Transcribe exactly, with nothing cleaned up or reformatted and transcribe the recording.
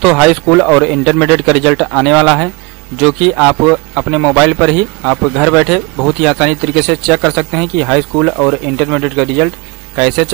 तो high school और intermediate का रिजल्ट आने वाला है, जो कि आप अपने मोबाइल पर ही आप घर बैठे बहुत ही आसानी तरीके से चेक कर सकते हैं कि हाई स्कूल और इंटरमीडिएट का रिजल्ट कैसे।